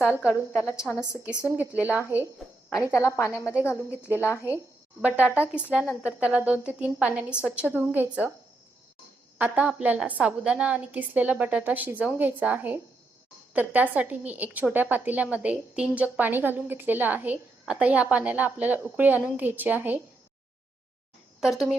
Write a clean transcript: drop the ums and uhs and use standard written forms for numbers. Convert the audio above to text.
साल काढून त्याला छान असं किसून घेतलेलं आहे आणि त्याला पाण्यामध्ये घालून घेतलेला आहे. बटाटा किसल्यानंतर त्याला 2 ते 3 पाण्याने स्वच्छ धुवून घ्यायचं. आता आपल्याला साबुदाणा आणि किसलेला बटाटा शिजवून घ्यायचा आहे. तर त्यासाठी मी एक छोट्या पातेल्यामध्ये 3 जग पाणी घालून घेतलेलं आहे. आता ह्या पाण्याला आपल्याला उकळी आणून घ्यायची आहे. तर तुम्ही